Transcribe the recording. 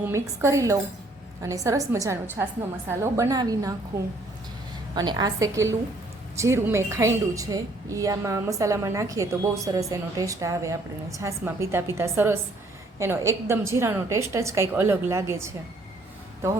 હું મિક્સ કરી લઉં અને સરસ મજાનો છાશનો મસાલો બનાવી નાખું. અને આ શેકેલું જીરું મેં ખાંડ્યું છે, એ આમાં મસાલામાં નાખીએ તો બહુ સરસ એનો ટેસ્ટ આવે આપણને. છાશમાં પીતા પીતા સરસ એનો એકદમ જીરાનો ટેસ્ટ જ કંઈક અલગ લાગે છે. તો.